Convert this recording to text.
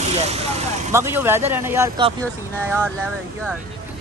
है। बाकी जो वेदर है ना यार काफ़ी हसीन है यार, लेवल यार।